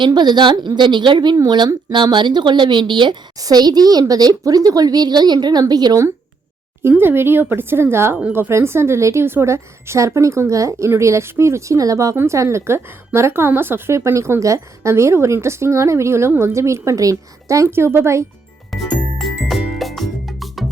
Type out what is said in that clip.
என்பதுதான் இந்த நிகழ்வின் மூலம் நாம் அறிந்து கொள்ள வேண்டிய செய்தி என்பதை புரிந்து கொள்வீர்கள் என்று நம்புகிறோம். இந்த வீடியோ பிடிச்சிருந்தா உங்கள் ஃப்ரெண்ட்ஸ் அண்ட் ரிலேட்டிவ்ஸோட ஷேர் பண்ணிக்கோங்க. என்னுடைய லக்ஷ்மி ருச்சி நலபாகம் சேனலுக்கு மறக்காமல் சப்ஸ்கிரைப் பண்ணிக்கோங்க. நான் வேறு ஒரு இன்ட்ரெஸ்டிங்கான வீடியோவில் உங்களை வந்து மீட் பண்ணுறேன். Thank you, bye.